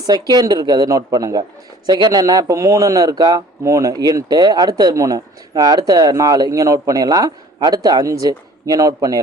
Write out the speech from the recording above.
Second இருக்குது, அது note பண்ணுங்கள். செகண்ட் என்ன? இப்போ 3ன்னு இருக்கா? 3 இன்ட்டு அடுத்த 3, அடுத்த 4 இங்கே நோட் பண்ணிடலாம். அடுத்து 5 இங்கே நோட் பண்ணிடலாம்.